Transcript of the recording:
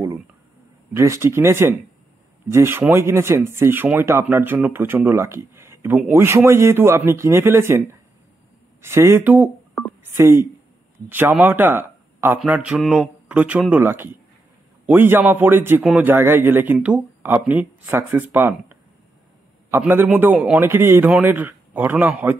বলুন, ড্রেসটি কিনেছেন, যে সময় কিনেছেন সেই সময়টা আপনার জন্য প্রচণ্ড লাকি, এবং ওই সময় যেহেতু আপনি কিনে ফেলেছেন সেহেতু সেই জামাটা আপনার জন্য প্রচণ্ড লাকি। ওই জামা পরে যে কোনো জায়গায় গেলে কিন্তু আপনি সাকসেস পান। আপনাদের মধ্যে অনেকেরই এই ধরনের ঘটনা হয়তো।